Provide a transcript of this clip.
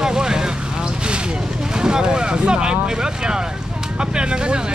过来。好，谢谢。 300块不要食来，啊，变两。